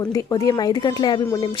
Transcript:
ఉంది. ఉదయం 5:53.